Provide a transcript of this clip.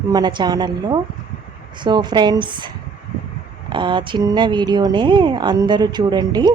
మన ఛానల్లో. So friends, చిన్న వీడియోనే, అందరూ చూడండి.